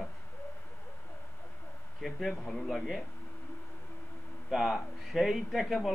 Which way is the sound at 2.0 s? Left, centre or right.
Centre.